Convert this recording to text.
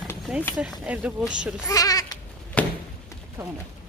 Neyse, evde buluşuruz. Tamam.